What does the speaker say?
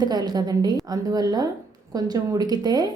కాయలు కదండి, అందువల్ల కొంచెం ఉడికితే.